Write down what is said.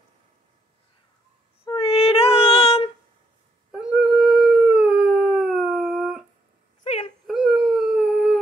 Freedom! Freedom.